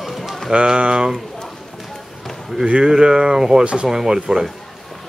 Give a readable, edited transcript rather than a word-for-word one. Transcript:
Hur har säsongen varit för dig?